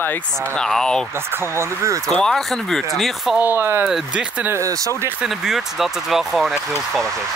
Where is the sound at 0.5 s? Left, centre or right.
Centre.